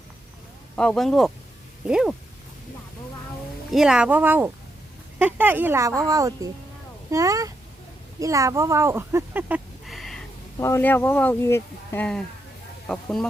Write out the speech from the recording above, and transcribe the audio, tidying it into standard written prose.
เว้าเบิ่งลูกเร็ว อีหลาบ่เว้า อีหลาบ่เว้าติ ฮะ อีหลาบ่เว้า เว้าแล้วบ่เว้าอีก ขอบคุณ